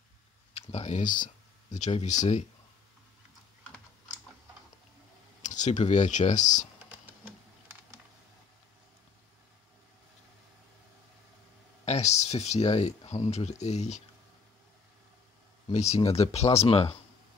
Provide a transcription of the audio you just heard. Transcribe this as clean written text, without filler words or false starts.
That is the JVC Super VHS S5800E meeting of the plasma.